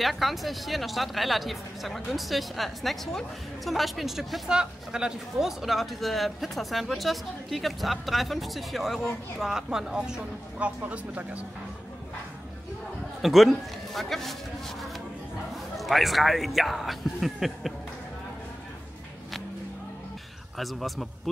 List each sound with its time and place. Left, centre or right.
0.0 s a woman's voice: centre
10.9 s speech: right
13.2 s a man's voice: centre
15.5 s a man's voice: centre
20.5 s a woman's voice: centre